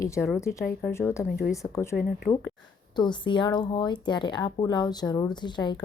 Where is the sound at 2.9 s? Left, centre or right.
Centre.